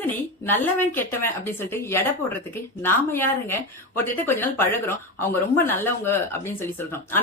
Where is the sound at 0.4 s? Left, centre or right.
Centre.